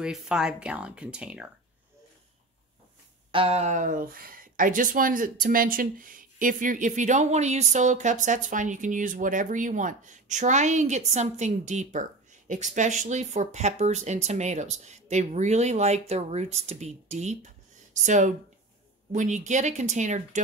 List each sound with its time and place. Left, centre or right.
0.0 s speech: centre
3.3 s speech: right